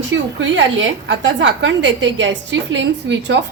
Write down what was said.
अशी उकळी आली आहे. आता झाकण देते, गॅसची flame switch off.